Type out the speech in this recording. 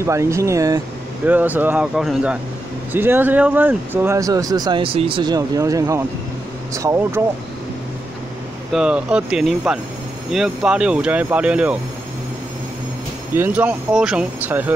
107年6月22号高雄站，7点26分，左拍摄是311次进有屏东线靠潮州的2.0版，12865加1866，原装欧雄彩绘。